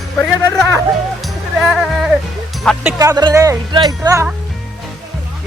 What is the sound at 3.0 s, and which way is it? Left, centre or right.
Speech, centre.